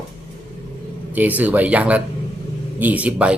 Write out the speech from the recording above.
เจซื้อไว้อย่างละ20ใบ